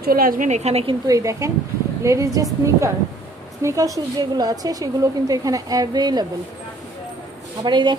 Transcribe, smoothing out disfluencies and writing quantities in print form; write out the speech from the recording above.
চলে আসবেন। এখানে কিন্তু এই দেখেন লেডিস যে স্নিকার শুজ যেগুলো আছে সেগুলো কিন্তু এখানে অ্যাভেলেবল। আবার এই দেখেন।